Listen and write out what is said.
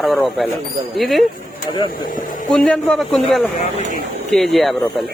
60 రూపాయలు. ఇది కుంది ఎంత బాబా? కుంది బెల్లం కేజీ 50 రూపాయలు.